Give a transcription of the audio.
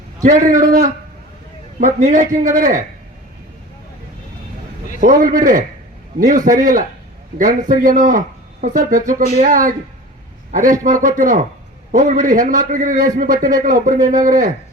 ಕೇಳ್ರಿ ನೋಡೋಣ. ಮತ್ ನೀವ್ಯಾಕೆ ಹಿಂಗದ್ರಿ? ಹೋಗ್ಲಿ ಬಿಡ್ರಿ, ನೀವು ಸರಿ ಇಲ್ಲ. ಗಂಡಸರಿಗೇನೋ ಒಂದ್ ಸ್ವಲ್ಪ ಹೆಚ್ಚು ಕಮ್ಮಿ ಆಗಿ ಅರೆಸ್ಟ್ ಮಾಡ್ಕೋತೀವಿ ನಾವು. ಹೋಗ್ಲಿ ಬಿಡ್ರಿ, ಹೆಣ್ಮಕ್ಳಿಗೆ ರೇಷ್ಮೆ ಬಟ್ಟೆ ಬೇಕಲ್ಲ ಒಬ್ರ ಮೇಮ್ಯಾಗ್ರೆ.